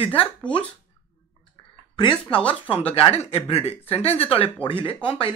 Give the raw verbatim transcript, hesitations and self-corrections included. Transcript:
Siddharth pulls fresh flowers from the garden every day. Sentence ଯେତେବେଳେ ପଢ଼ିଲେ କ'ଣ ପାଇଲେ?